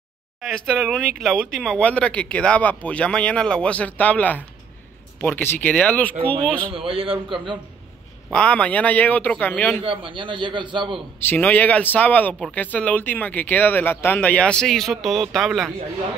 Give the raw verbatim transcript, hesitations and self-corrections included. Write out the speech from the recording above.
Esta era la única, la última gualdra que quedaba, pues ya mañana la voy a hacer tabla. Porque si querías los cubos... Pero Mañana me va a llegar un camión. Ah, mañana llega otro camión. Si No llega, mañana llega el sábado. Si no llega el sábado, porque esta es la última que queda de la tanda. Ya se hizo todo tabla. Sí, ahí dale.